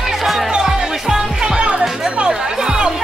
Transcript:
为什么？开药的时候一定要。